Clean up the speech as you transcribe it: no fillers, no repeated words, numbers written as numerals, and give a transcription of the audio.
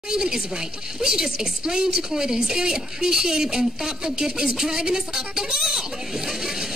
Raven is right. We should just explain to Corey that his very appreciated and thoughtful gift is driving us up the wall.